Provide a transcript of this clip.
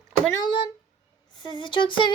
Abone olun. Sizi çok seviyorum.